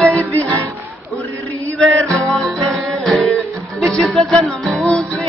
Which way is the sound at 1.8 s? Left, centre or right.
Centre.